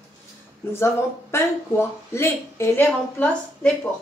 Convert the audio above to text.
Nous avons peint quoi? Les. Et les remplace les portes.